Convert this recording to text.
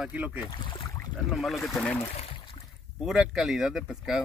Aquí lo que, vean nomás lo que tenemos. Pura calidad de pescado.